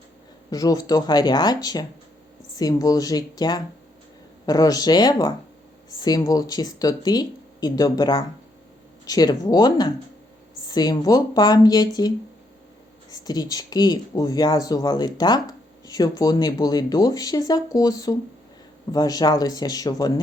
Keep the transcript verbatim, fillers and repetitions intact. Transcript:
Жовто-гаряча – символ життя, рожева – символ чистоти і добра, червона – символ пам'яті. Стрічки ув'язували так, щоб вони були довші за косу. Вважалося, що вони